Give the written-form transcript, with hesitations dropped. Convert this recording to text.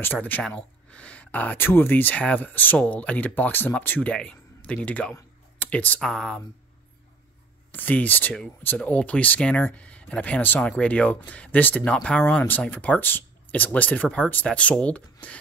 To start the channel. Two of these have sold. I need to box them up today. They need to go. It's these two. It's an old police scanner and a Panasonic radio. This did not power on. I'm selling it for parts. It's listed for parts. That's sold.